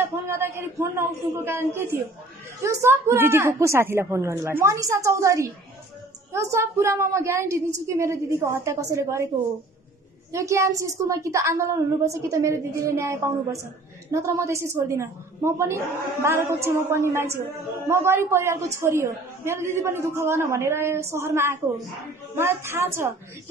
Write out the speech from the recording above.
Phone गर्दाखेरि phone नउठ्नुको कारण के थियो? यो सब कुरा दिदीको को साथीलाई फोन गर्नुभएको? मनिषा चौधरी। यो सब कुरामा म ग्यारेन्टी दिन्छु कि मेरो दिदीको हत्या कसैले गरेको हो। यो केएमसी स्कुलमा कि त आन्दोलन हुनुपर्छ कि त मेरो दिदीले न्याय पाउनुपर्छ, नत्र म त्यसै छोड्दिनँ। म पनि 12 कक्षामा पढ्ने मान्छे हो, म गरिब परिवारको छोरी हो। मेरो दिदी पनि दुःख गर्न भनेर यो सहरमा आएको हो। मलाई थाहा छ।